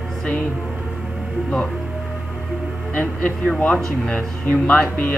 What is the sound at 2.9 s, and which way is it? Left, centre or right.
A man's voice, left.